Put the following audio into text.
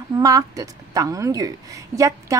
Marked 等於1加。